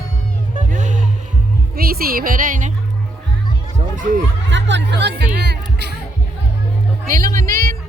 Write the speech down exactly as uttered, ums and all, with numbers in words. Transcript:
มีสีเพื่อได้นะ สองสี่ จับปนเขาเล่นกัน นี่แล้วมันแน่น.